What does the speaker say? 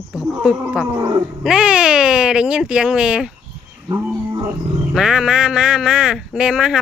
ปับปึ๊บปับแน่ได้ยินเสียงแม่ มามามามาแม่มาหา